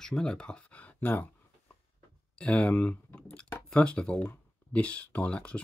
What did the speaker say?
Marshmallow Puff. Now, first of all, this Snorlax was